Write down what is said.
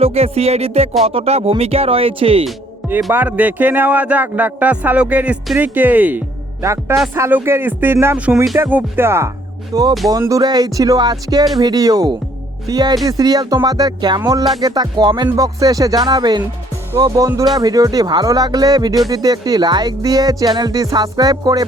সালুকে সিআইডিতে কতটা ভূমিকা রয়েছে। এবার দেখে নেওয়া যাক ডাক্তার সালুকের স্ত্রী কে। ডাক্তার সালুকের স্ত্রীর নাম সুমিতা গুপ্তা। তো বন্ধুরা, এই ছিল আজকের video. CID serial তোমাদের কেমন লাগে তা কমেন্ট বক্সে এসে জানাবেন। তো বন্ধুরা, ভিডিওটি ভালো লাগলে ভিডিওটিতে একটি লাইক দিয়ে চ্যানেলটি সাবস্ক্রাইব করে।